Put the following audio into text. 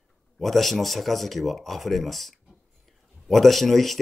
私の杯はあふれます。私の生きて